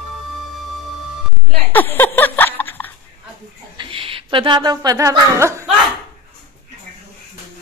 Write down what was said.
Pwtha do, pwtha do.